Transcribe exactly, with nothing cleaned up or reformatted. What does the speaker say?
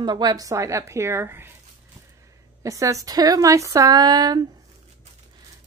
The website up here. It says, to my son.